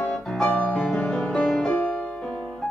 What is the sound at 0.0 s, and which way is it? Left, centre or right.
Piano, centre.